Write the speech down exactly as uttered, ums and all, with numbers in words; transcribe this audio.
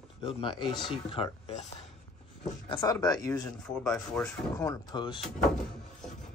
To build my A C cart with. I thought about using four by fours for corner posts.